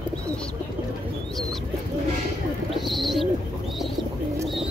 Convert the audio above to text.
(no speech)